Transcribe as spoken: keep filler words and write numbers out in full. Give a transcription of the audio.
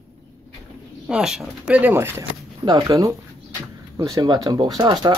Așa, vedem ăștia. Dacă nu, nu se învață în boxa asta.